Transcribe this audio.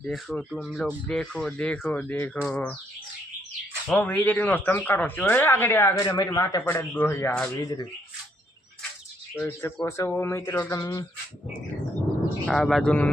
દેખો તુમ લોગ, દેખો દેખો દેખો. હો, વીજળીનો ચમકારો છે. આગળ આગળ મારી માથે પડે ડોહિયા. આ વીજળી જોઈ શકો છો મિત્રો તમે આ બાજુનું.